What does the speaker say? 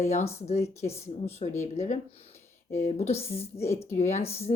Yansıdığı kesin, onu söyleyebilirim. Bu da sizi etkiliyor. Yani sizin